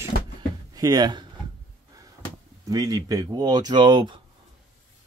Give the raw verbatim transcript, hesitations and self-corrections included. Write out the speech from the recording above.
Here, really big wardrobe.